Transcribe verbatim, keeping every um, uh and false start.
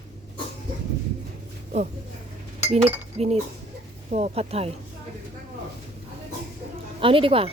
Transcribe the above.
โอ้ we need we need for ผัดไทย เอานี่ดีกว่า